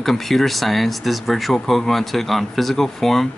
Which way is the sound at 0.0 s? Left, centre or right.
Centre.